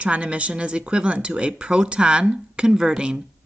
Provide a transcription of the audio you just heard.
Emission is equivalent to a proton converting